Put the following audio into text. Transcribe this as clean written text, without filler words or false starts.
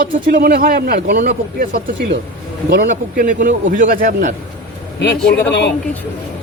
স্বচ্ছ ছিল মনে হয় আপনার? গণনা প্রক্রিয়া স্বচ্ছ ছিল? গণনা প্রক্রিয়া নিয়ে কোনো অভিযোগ আছে আপনার? কলকাতা কিছু।